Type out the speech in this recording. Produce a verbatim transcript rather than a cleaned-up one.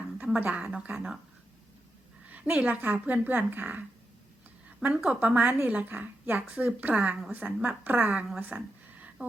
ธรรมดาเนาะค่ะเนาะ นี่แหละค่ะเพื่อนๆค่ะ มันก็ประมาณนี้แหละค่ะ อยากซื้อปรางวสันมะปรางวสัน โอ